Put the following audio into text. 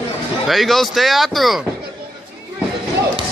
There you go. Stay after him.